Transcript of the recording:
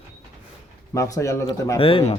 মাফ চাই আল্লাহ যাতে মাফ করে।